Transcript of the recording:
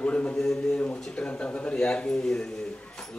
ಗೋಡೆ ಮಧ್ಯದಲ್ಲಿ ಮುಚ್ಚಿಟ್ಟರೆ ಅಂತ ಅಂತಂದ್ರೆ ಯಾರಿಗೆ.